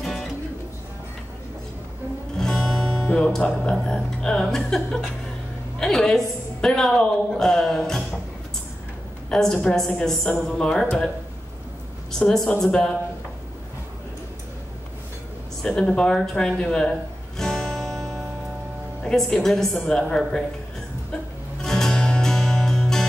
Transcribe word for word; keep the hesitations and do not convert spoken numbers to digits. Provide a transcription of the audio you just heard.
We won't talk about that. Um, anyways, they're not all uh, as depressing as some of them are, but so this one's about sitting in a bar trying to, uh, I guess, get rid of some of that heartbreak.